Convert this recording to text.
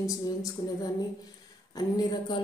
వేయించుకునేదాన్ని. అన్ని రకాల.